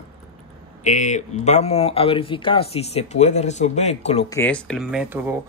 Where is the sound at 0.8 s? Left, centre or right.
Left.